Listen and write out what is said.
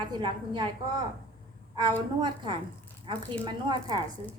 ทีหลังคุณยายก็ เอานวดค่ะ เอาครีมมานวดค่ะซื้อ